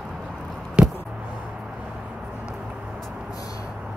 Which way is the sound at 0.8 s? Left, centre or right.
Centre.